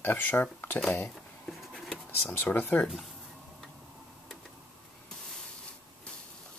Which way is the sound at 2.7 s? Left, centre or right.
Left.